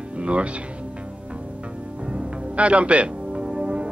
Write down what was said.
North. Now jump in.